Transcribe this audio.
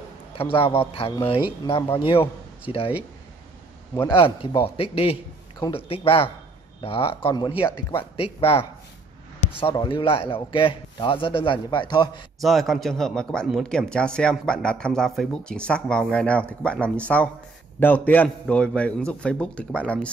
Tham gia vào tháng mấy, năm bao nhiêu gì đấy. Muốn ẩn thì bỏ tích đi, không được tích vào. Đó, còn muốn hiện thì các bạn tích vào. Sau đó lưu lại là ok. Đó, rất đơn giản như vậy thôi. Rồi, còn trường hợp mà các bạn muốn kiểm tra xem các bạn đã tham gia Facebook chính xác vào ngày nào thì các bạn làm như sau. Đầu tiên, đối với ứng dụng Facebook thì các bạn làm như